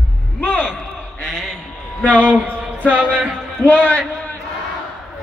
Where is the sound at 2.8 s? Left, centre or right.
Right.